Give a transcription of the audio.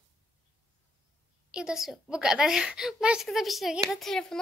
Ya da su. Bu kadar. Başka da bir şey yok. Ya da telefonu.